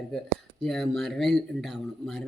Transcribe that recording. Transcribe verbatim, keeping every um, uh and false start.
മരണം ഉണ്ടാവണം. മരണം.